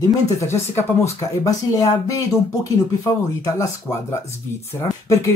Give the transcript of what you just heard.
Mentre tra CSKA Mosca e Basilea vedo un pochino più favorita la squadra svizzera, perché